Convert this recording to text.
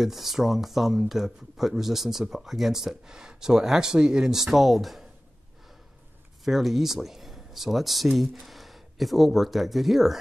Strong thumb to put resistance against it. So actually it installed fairly easily. So let's see if it will work that good here.